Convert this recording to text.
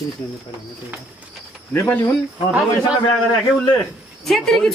नेपाली हुन्। दबाईसँग बिहा गरेको के उसले? छेत्री।